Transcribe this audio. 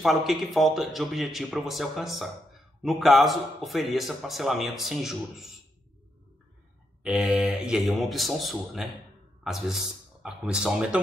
Fala o que que falta de objetivo para você alcançar. No caso, ofereça parcelamento sem juros. E aí é uma opção sua, né? Às vezes a comissão aumenta.